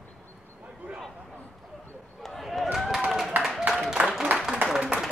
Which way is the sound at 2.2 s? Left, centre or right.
Centre.